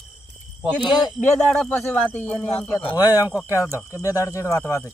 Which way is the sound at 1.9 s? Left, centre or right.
Centre.